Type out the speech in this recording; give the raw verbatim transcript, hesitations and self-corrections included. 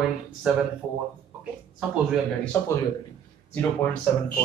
point seven four. Okay, suppose we are getting suppose we are getting zero point seven four.